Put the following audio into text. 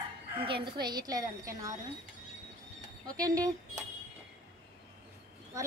ఇంకెందుకు వేయట్లేదు అందుకే నారు. ఓకే అండి.